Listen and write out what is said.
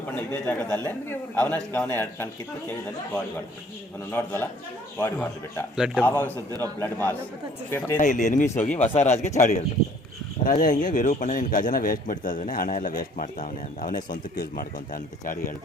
ವಿರೂಪಣ್ಣ ಇದೇ ಜಾಗದಲ್ಲೇ ಅವನಷ್ಟು ಅವನೇ ಎರಡು ಕಣ್ ಕಿತ್ತು ತೆಗೆದಲ್ಲಿ ಬಾಡಿ ಹೊಡೆದ್ಬಿಟ್ಟ. ಅವನು ನೋಡ್ದಲ್ಲ, ಬಾಡಿ ಹೊಡೆದು ಬಿಟ್ಟ. ಆವಾಗ ಸುದ್ದಿರೋ ಬ್ಲಡ್ ಮಾರ್ಕ್ಸ್ 15. ಇಲ್ಲಿ ಎನಿಮೀಸ್ ಹೋಗಿ ಹೊಸ ರಾಜ್ಗೆ ಚಾಡಿ ಹೇಳ್ಬಿಡ್ತಾರೆ. ರಾಜ ಹಿಂಗೆ ವಿರೂಪಣ್ಣ ನಿನ್ನ ಖಜಾನ ವೇಸ್ಟ್ ಮಾಡ್ತಾ ಇದ್ದಾನೆ, ಹಣ ಎಲ್ಲ ವೇಸ್ಟ್ ಮಾಡ್ತಾವನೆ ಅಂತ, ಅವನೇ ಸ್ವಂತಕ್ಕೆ ಯೂಸ್ ಮಾಡ್ಕೊಂತ ಅಂತ ಚಾಡಿ ಹೇಳ್ಬಿಟ್ಟು.